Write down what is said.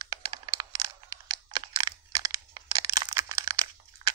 (no speech)